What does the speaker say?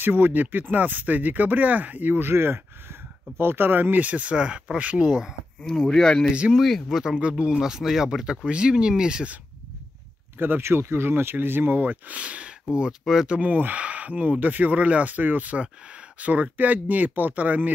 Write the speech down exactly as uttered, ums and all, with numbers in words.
Сегодня пятнадцатое декабря, и уже полтора месяца прошло, ну, реальной зимы. В этом году у нас ноябрь такой зимний месяц, когда пчелки уже начали зимовать. Вот, поэтому, ну, до февраля остается сорок пять дней, полтора месяца.